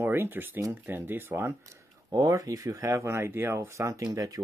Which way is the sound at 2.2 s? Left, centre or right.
Right.